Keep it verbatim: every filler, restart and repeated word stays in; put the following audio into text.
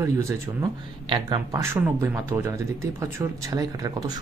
ইউজের জন্য এক গ্রাম পাঁচশো নব্বই মাত্র ওজন আছে। দেখতেই পাচ্ছ সেলাই কাটার কত।